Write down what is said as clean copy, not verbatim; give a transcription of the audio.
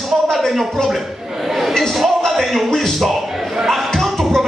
Older than your problem. It's older than your wisdom. I come to